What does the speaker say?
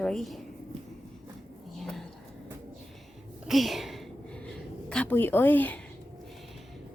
Ayan. Okay. Kapoy oy.